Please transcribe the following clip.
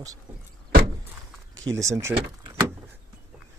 Keyless entry.